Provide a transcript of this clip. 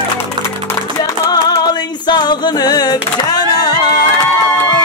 Jamoling sog'inib.